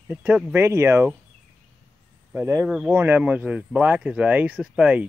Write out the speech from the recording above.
It took video, but every one of them was as black as the ace of spades.